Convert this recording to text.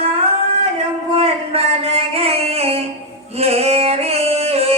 பொன்பலகை ஏறி.